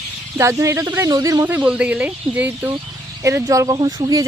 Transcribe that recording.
যার জন্য এটা তো প্রায় নদীর মতোই বলতে গেলে, যেহেতু এটার জল কখন শুকিয়ে।